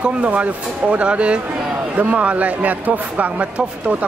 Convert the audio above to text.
Come down at the foot out of the mall like me a tough gang, me tough it out.